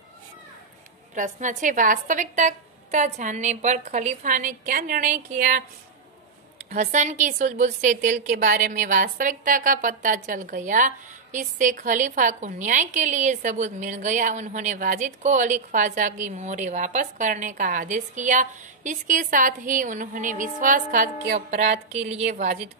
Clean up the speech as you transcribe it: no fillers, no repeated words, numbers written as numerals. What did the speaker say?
प्रश्न 6, वास्तविकता जानने पर खलीफा ने क्या निर्णय किया? हसन की सूझबूझ से तेल के बारे में वास्तविकता का पता चल गया। इससे खलीफा को न्याय के लिए सबूत मिल गया। उन्होंने वाजिद को अली ख्वाजा की मोहरें वापस करने का आदेश किया। इसके साथ ही उन्होंने विश्वासघात के अपराध के लिए वाजिद।